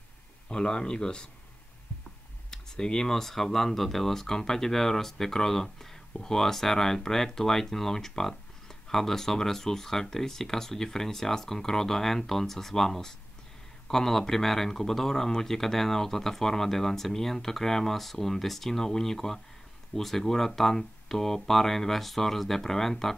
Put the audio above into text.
Hola amigos, seguimos hablando de los competidores de Crodo. Ujo será el proyecto Lightning Launchpad. Hable sobre sus características o diferencias con Crodo, entonces vamos. Como la primera incubadora multicadena o plataforma de lanzamiento, creamos un destino único y seguro tanto para inversores de preventa.